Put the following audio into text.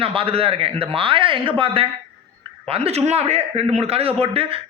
நான் பார்த்துட்டு தான் இருக்கேன். இந்த மாயா எங்கே பார்த்தேன்? வந்து சும்மா அப்படியே 2-3 கடுகை போட்டு.